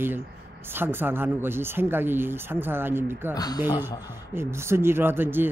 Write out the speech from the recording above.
매일 상상하는 것이 생각이 상상 아닙니까? 매일 무슨 일을 하든지.